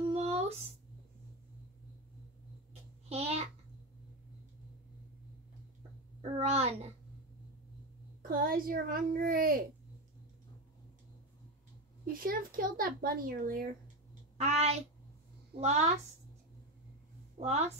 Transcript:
Almost can't run. 'Cause you're hungry. You should have killed that bunny earlier. I lost.